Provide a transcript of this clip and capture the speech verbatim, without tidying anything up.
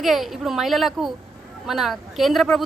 అలాగే ఇప్పుడు మహిళలకు మన కేంద్ర ప్రభుత్వం.